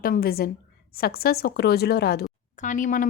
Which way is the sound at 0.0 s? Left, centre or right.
Left.